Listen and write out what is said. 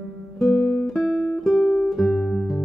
(no speech)